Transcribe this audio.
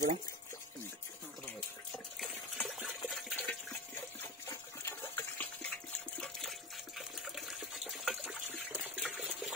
Pulang.